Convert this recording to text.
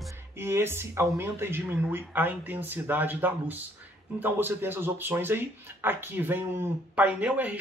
E esse aumenta e diminui a intensidade da luz. Então você tem essas opções aí. Aqui vem um painel.